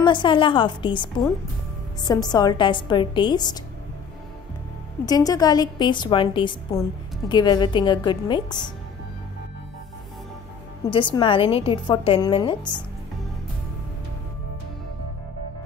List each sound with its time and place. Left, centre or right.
0.0 s a woman's voice: centre
5.0 s a woman's voice: centre
10.9 s a woman's voice: centre